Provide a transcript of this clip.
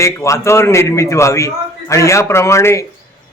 एक वातावरण निर्मिती व्हावी आणि याप्रमाणे.